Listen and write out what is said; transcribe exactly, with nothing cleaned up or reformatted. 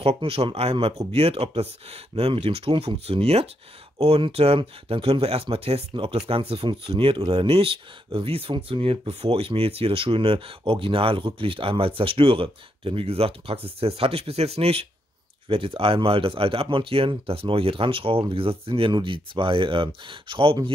Trocken schon einmal probiert, ob das, ne, mit dem Strom funktioniert. Und ähm, dann können wir erstmal testen, ob das Ganze funktioniert oder nicht, äh, wie es funktioniert, bevor ich mir jetzt hier das schöne Original-Rücklicht einmal zerstöre. Denn wie gesagt, den Praxistest hatte ich bis jetzt nicht. Ich werde jetzt einmal das alte abmontieren, das neue hier dran schrauben. Wie gesagt, es sind ja nur die zwei äh, Schrauben hier.